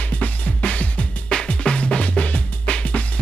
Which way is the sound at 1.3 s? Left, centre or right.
Left.